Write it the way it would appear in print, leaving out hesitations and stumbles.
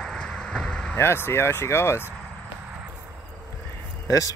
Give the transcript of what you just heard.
Yeah, see how she goes. This